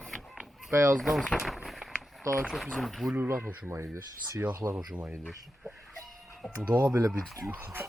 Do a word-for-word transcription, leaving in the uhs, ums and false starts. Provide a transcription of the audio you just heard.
Beyazdan daha çok bizim blue'lar hoşuma gidir. Siyahlar hoşuma gidir. Daha belə bir.